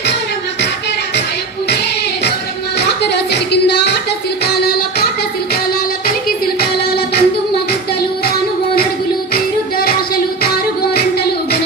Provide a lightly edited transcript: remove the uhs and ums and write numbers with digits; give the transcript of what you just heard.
కాకర చెట్టు కింద ఆట సిల్కాలాల పాట సిల్కాలాల కలికి సిల్కాలాల కందుమ్మ గుడ్డలు రాను నడుగులు తీరుద్దరాశలు తారు గోరింటలు.